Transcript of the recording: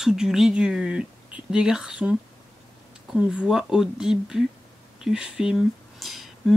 Du lit des garçons qu'on voit au début du film.